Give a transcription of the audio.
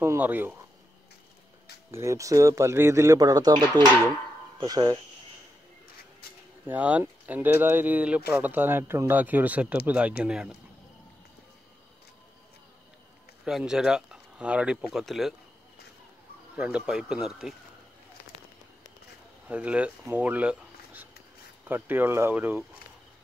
എന്നറിയോ? ഗ്രേപ്സ് പല രീതിയിൽ പടർത്താൻ പറ്റുമായിരിക്കും. പക്ഷേ ഞാൻ എന്റേതായ രീതിയിൽ പടർത്താനായിട്ടുണ്ടാക്കിയൊരു സെറ്റപ്പ് ഇതായി തന്നെയാണ്. ഒരു 5.5-6 അടി പൊക്കത്തിൽ രണ്ട് പൈപ്പ് നിർത്തി, അതിൽ മുകളിൽ കട്ടിയുള്ള ഒരു